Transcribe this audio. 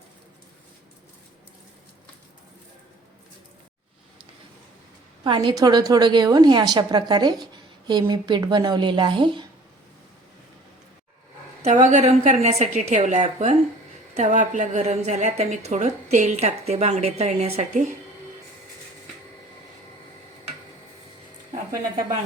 पाणी थोडं थोडं घेऊन हे अशा प्रकारे हे मी पीठ बनवलेलं आहे. तवा गरम करण्यासाठी ठेवला आहे आपण. तवा आपला गरम झाला. आता मी थोडं तेल टाकते बांगडे तळण्यासाठी. आपण आता.